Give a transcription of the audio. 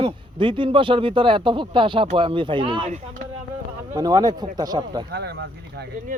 2-3 বছর ভিতরে এত ফুক্তা সাপ আমি পাইনি, মানে অনেক ফুক্তা সাপটা।